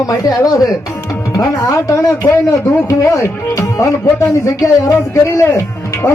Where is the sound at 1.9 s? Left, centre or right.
Left.